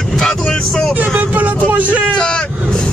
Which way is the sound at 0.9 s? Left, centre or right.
Right.